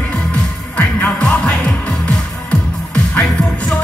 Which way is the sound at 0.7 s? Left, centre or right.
Centre.